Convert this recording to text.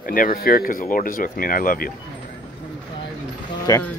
I never fear because the Lord is with me and I love you. Okay?